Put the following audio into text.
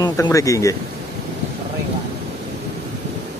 Teng mriki nggih. Sering, Pak.